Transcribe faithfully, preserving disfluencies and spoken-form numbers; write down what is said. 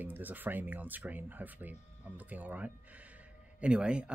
There's a framing on screen. Hopefully I'm looking all right. Anyway,